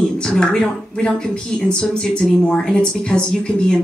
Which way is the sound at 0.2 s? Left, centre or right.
Centre.